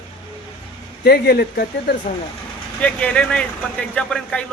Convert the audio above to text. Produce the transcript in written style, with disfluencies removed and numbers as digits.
ते गेलेत का ते तर सांगा. ते गेले नाही, पण त्यांच्यापर्यंत काही.